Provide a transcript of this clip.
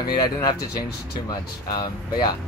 I mean, I didn't have to change too much, but yeah.